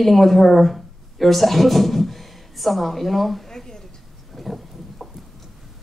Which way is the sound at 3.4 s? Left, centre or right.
Centre.